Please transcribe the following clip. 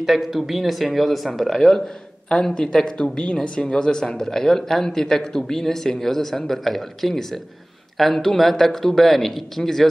Taktubina, sen yozasan bir ayol. Anti taktubina, sen yozasan bir ayol. Anti taktubina, sen yozasan bir ayol. Keyingisi antuma taktubani, ikkingiz.